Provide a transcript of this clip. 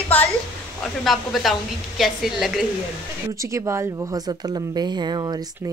बाल, और फिर मैं आपको बताऊंगी कि कैसे लग रही है। रुचि के बाल बहुत ज़्यादा लंबे हैं और इसने।